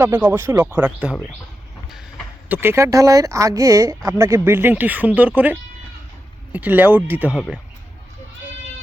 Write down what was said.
আপনাকে অবশ্যই লক্ষ্য রাখতে হবে। তো কেকার ঢালাইয়ের আগে আপনাকে বিল্ডিংটি সুন্দর করে একটি লেআউট দিতে হবে।